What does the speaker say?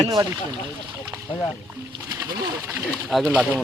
একদম লাঠি।